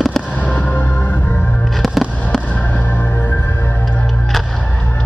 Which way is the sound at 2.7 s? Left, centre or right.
Left.